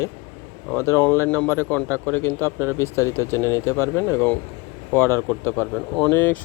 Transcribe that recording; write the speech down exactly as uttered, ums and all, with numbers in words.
আমাদের অনলাইন নাম্বারে কন্ট্যাক্ট করে কিন্তু আপনারা বিস্তারিত জেনে নিতে পারবেন এবং অর্ডার করতে পারবেন। অনেক।